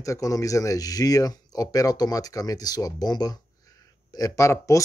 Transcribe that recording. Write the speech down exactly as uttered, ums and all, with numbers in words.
Economiza energia, opera automaticamente sua bomba. É para poço.